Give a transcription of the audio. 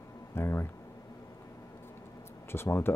Anyway, just wanted to